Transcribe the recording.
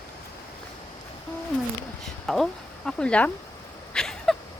Oh my gosh. Oh, ako lang?